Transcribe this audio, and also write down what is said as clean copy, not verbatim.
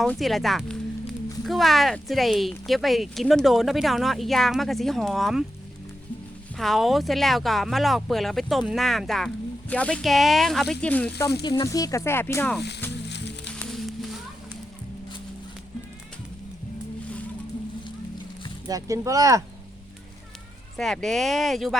จั่งซี้ล่ะจ้ะ คือว่าสิได้เก็บไว้กินโดนๆ เนาะพี่น้องเนาะ อีกอย่างมันก็สิหอม เผาเสร็จแล้วก็มาลอกเปลือกแล้วก็ไปต้มน้ำจ้ะ เดี๋ยวเอาไปแกง เอาไปจิ้ม ต้มจิ้มน้ำพริกก็แซ่บพี่น้อง อยากกินปะล่ะ แซ่บเด้ อยู่บ้าน